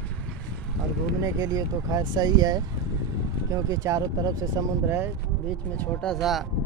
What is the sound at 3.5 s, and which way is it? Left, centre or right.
Speech, right.